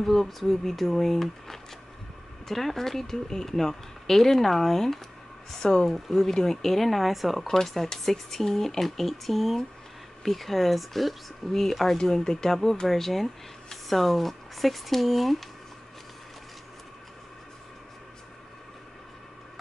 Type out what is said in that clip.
Envelopes we'll be doing, did I already do 8? No, 8 and 9. So we'll be doing 8 and 9. So of course that's 16 and 18, because oops, we are doing the double version. So 16.